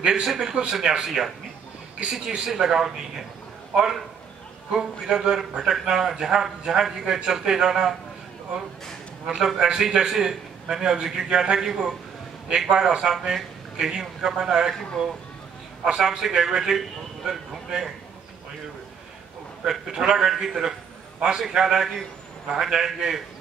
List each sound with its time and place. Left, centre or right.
0.0 s a man's voice: centre
9.2 s a man's voice: centre
15.8 s a man's voice: centre
19.7 s a man's voice: centre